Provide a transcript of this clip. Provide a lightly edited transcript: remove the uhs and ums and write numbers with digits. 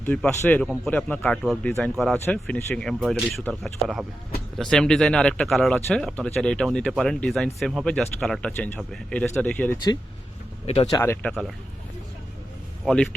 দুই পাশে এরকম করে আপনার কাটওয়ার্ক ডিজাইন করা আছে, ফিনিশিং এমব্রয়ডারি সুতার কাজ করা হবে। এটা সেম ডিজাইনে আরেকটা কালার আছে, আপনারা চাইলে এটাও নিতে পারেন। ডিজাইন সেম হবে, জাস্ট কালারটা চেঞ্জ হবে। এই ড্রেসটা দেখিয়ে দিচ্ছি, এটা হচ্ছে আরেকটা কালার, অলিভ।